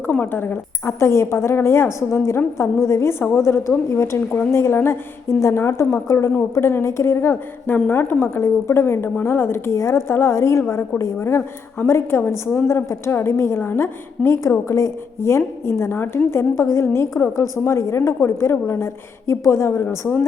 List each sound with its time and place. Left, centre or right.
0.1 s a woman's voice: left